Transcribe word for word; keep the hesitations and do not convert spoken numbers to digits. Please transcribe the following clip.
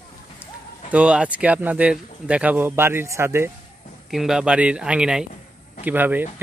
তো আজকে আপনাদের দেখাবো বাড়ির ছাদে কিংবা বাড়ির আঙিনায় কিভাবে।